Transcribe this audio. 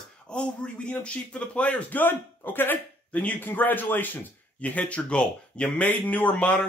Oh, Rudy, we need them cheap for the players. Good. Okay. Then you, congratulations. You hit your goal. You made newer modern